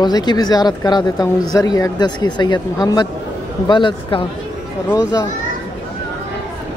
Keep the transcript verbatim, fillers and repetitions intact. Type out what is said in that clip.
रोज़े की भी ज़ियारत करा देता हूँ। ज़रिए अक़दस की सैयद मोहम्मद बलद का रोज़ा।